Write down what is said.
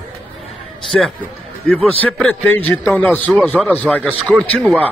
Certo. E você pretende, então, nas suas horas vagas, continuar